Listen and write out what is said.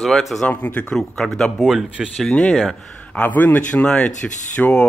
Называется замкнутый круг, когда боль все сильнее, а вы начинаете все.